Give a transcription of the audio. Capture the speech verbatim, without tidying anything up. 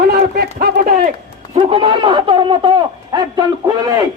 থানার প্রেক্ষাপটে সুকুমার মাহাতোর মতো একজন কর্মী।